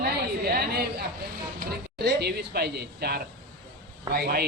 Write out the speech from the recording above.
23 पाहिजे, 4 वाईट.